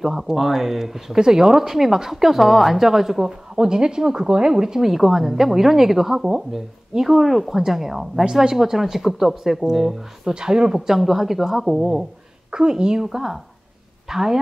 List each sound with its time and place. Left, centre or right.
0.0 s speech: centre
11.0 s speech: centre
12.4 s a woman's voice: right
13.0 s speech: centre